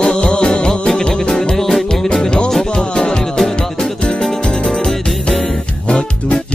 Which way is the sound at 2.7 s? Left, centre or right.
Left.